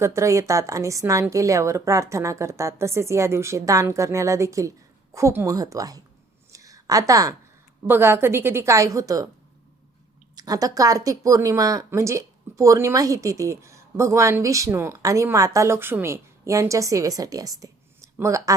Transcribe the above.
एकत्र येतात आणि स्नान केल्यावर प्रार्थना करतात. तसेच या दिवशी दान करण्याला देखील खूप महत्त्व आहे. आता बघा, कधी कधी काय होतं, आता कार्तिक पौर्णिमा म्हणजे पौर्णिमा ही तिथी भगवान विष्णू आणि माता लक्ष्मी यांच्या सेवेसाठी असते. मग.